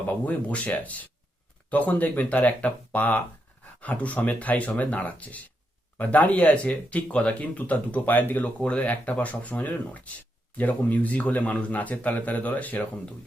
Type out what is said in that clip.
বাবু হয়ে বসে আছে, তখন দেখবেন তার একটা পা হাঁটু সমেত থাই সমেত দাঁড়াচ্ছে সে, বা দাঁড়িয়ে আছে ঠিক কথা, কিন্তু তার দুটো পায়ের দিকে লক্ষ্য করে একটা পা সবসময় যেন নড়ছে। যেরকম মিউজিক হলে মানুষ নাচের তালে তালে দোলায়, সেরকম দুলছে।